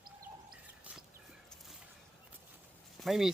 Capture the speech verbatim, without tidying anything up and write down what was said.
ไม่มี